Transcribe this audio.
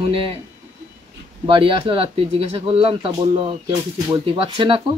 শুনে বাড়ি আসলো, রাত্রি জিজ্ঞাসা করলাম, তা বললো কেউ কিছু বলতে পারছে না কো।